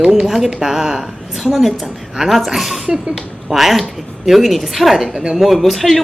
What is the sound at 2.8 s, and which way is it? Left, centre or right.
Speech, centre.